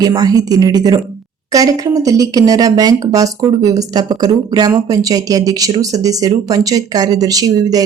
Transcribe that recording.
ಮಾಹಿತಿ ನೀಡಿದರು. ಕಾರ್ಯಕ್ರಮದಲ್ಲಿ ಕೆನರಾ ಬ್ಯಾಂಕ್ ಬಾಸ್ಕೋಡ್ ವ್ಯವಸ್ಥಾಪಕರು, ಗ್ರಾಮ ಪಂಚಾಯಿತಿ ಅಧ್ಯಕ್ಷರು, ಸದಸ್ಯರು, ಪಂಚಾಯತ್ ಕಾರ್ಯದರ್ಶಿ, ವಿವಿಧ.